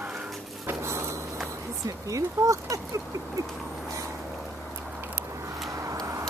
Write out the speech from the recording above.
Isn't it beautiful?